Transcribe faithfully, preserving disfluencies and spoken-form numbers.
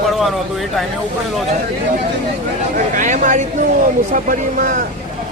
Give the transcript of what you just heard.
પડવાનો હતો એ ટાઈમે ઉપડેલો છે. કાયમ આ રીતનું મુસાફરીમાં?